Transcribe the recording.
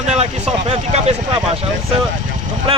Panela aqui só ferve de cabeça para baixo. Ela não presta.